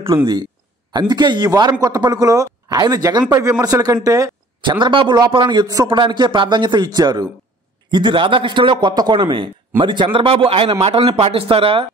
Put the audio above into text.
అందుకే ఈ వారం కొత్త పలుకులో ఆయన జగన్పై విమర్శల కంటే చంద్రబాబు లోపాలను ఎత్తుచూపడానికే ప్రాధాన్యత ఇచ్చారు. ఇది రాధాకృష్ణలో కొత్త కోణమే. మరి చంద్రబాబు ఆయన మాటల్ని పాటిస్తారా?